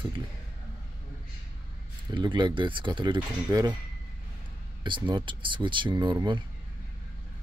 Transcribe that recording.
It look like this catalytic converter is not switching normal.